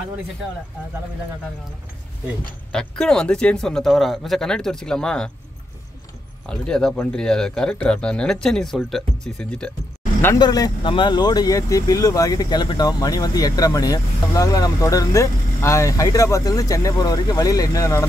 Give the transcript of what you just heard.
அது உனக்கு செட் ஆகல, அது தளபதி தான் கரெக்டாக இருக்காங்க. ஏய் டக்குன்னு வந்துச்சேன்னு சொன்ன தவிர மச்சான் கண்ணாடி தொடச்சிக்கலாமா? ஆல்ரெடி அதான் பண்ணுறியா, கரெக்டா? நான் நினச்சேன் நீ சொல்லிட்ட, சரி செஞ்சுட்டேன். நண்பர்களே, நம்ம லோடு ஏற்றி பில்லு வாங்கிட்டு கிளம்பிட்டோம். மணி வந்து 8:30 மணி. விளாக்ல நம்ம தொடர்ந்து ஹைதராபாத்லேருந்து சென்னை போகிற வரைக்கும் வழியில் என்ன நடந்து.